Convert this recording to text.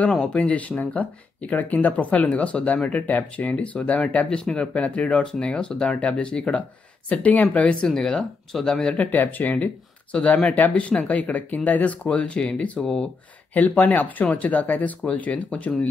Instagram open చేసినాక ఇక్కడ కింద ప్రొఫైల్ ఉంది కదా, సో దాని మీద ట్యాప్ చేయండి. సో దాని మీద ట్యాప్ చేసిన పైన 3 డాట్స్ ఉన్నాయి కదా, సో దాన్ని ట్యాప్ చేసి ఇక్కడ setting and privacy ఉంది కదా, సో దాని మీద అయితే ట్యాప్ చేయండి. సో దాని మీద ట్యాప్ చేసినాక ఇక్కడ కింద అయితే స్క్రోల్ చేయండి. సో హెల్ప్ అనే ఆప్షన్ వచ్చేదాకా అయితే స్క్రోల్ చేయండి. కొంచెం.